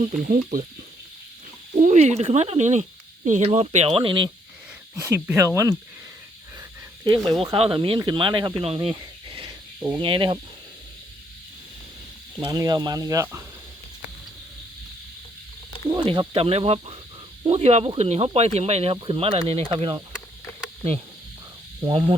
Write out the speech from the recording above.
มันเป็นหูเปิด อุ้ยขึ้นมาแล้วนี่นี่นี่เห็นว่าเปียวนี่นี่ นี่เปียวมัน เที่ยงไปว่าเข้าแต่มีนขึ้นมาเลยครับพี่น้องนี่ โอ้ไงเลยครับ มานี่แล้วมานี่แล้ว โอ้นี่ครับจำได้ปะครับ งูที่ว่าพวกขึ้นนี่เขาปล่อยถิ่มไปนี่ครับขึ้นมาแล้วนี่นี่ครับพี่น้อง นี่ หัวมุด